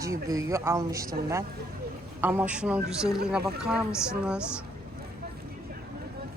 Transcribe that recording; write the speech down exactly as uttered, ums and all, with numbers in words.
Büyüğü almıştım ben. Ama şunun güzelliğine bakar mısınız?